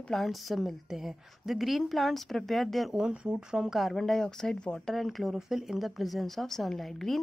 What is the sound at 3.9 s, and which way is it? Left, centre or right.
Speech, centre.